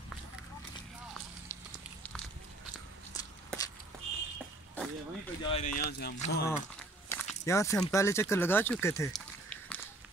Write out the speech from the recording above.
ये वहीं पे जा रहे हैं, यहाँ से हम। हाँ, यहाँ से हम पहले चक्कर लगा चुके थे।